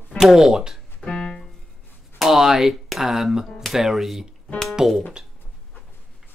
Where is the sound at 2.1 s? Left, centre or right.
Centre.